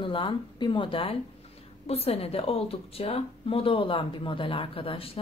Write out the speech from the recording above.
Bir model. Bu senede oldukça moda olan bir model arkadaşlar.